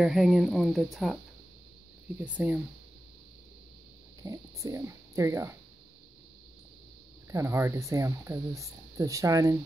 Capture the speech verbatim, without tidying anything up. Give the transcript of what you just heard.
They're hanging on the top. If you can see them. Can't see them. There you go. Kind of hard to see them because it's the shining.